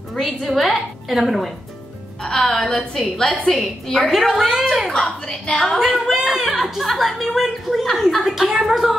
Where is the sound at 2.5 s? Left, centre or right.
Centre.